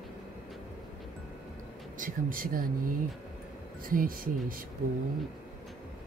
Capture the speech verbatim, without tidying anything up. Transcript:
지금 시간이 세 시 이십 분.